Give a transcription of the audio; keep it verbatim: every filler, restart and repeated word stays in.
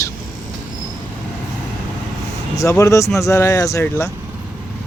जबरदस्त नजारा आहे या साईडला.